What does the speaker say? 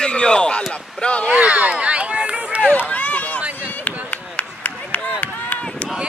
Bravo Edo! Nice. Come on, Gianluca.